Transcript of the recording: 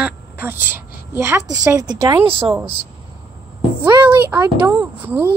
But you have to save the dinosaurs. Really? I don't need.